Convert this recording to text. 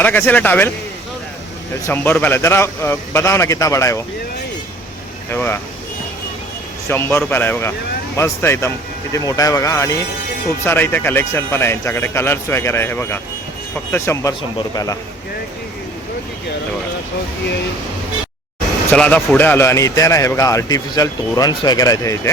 आता कशाला टावेल? 100 रुपयाला. जरा बताओ ना, कितना बडा आहे वो? हे बघा, 100 रुपयाला आहे बघा. मस्त आहे एकदम. किती मोठा आहे बघा. आणि खूप सारा इथे कलेक्शन पण आहे यांच्याकडे, कलर्स वगैरे आहे. हे बघा, फक्त 100-100 रुपयाला. हे बघा. चला, आता पुढे आलो आणि इथे ना, हे बघा, आर्टिफिशियल तोरणस वगैरे आहेत हे इथे.